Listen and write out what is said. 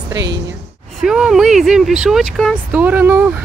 Настроение. Все, мы идем пешочком в сторону.